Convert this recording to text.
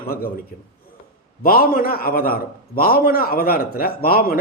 நம்ம கவனிக்கணும். வாமன அவதாரம். வாமன அவதாரத்தில் வாமனர்.